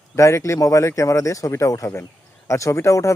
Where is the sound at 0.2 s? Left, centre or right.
Left.